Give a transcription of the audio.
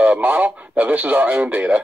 model. Now this is our own data.